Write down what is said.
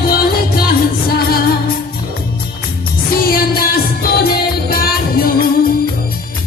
Alcanza. Si andas por el barrio.